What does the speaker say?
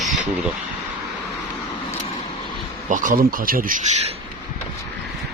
Şurada. Bakalım kaça düşmüş.